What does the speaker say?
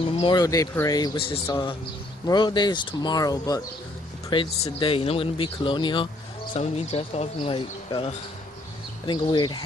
Memorial Day parade, which is Memorial Day is tomorrow, but the parade's today, and I'm gonna be colonial, so I'm gonna be dressed off in like I think a weird hat.